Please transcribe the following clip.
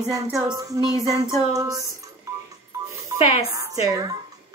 And toes, knees and toes. Faster.